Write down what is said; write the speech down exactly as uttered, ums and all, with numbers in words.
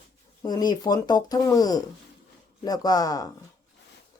มื้อนี้ฝนตกทั้งมื้อ แล้วก็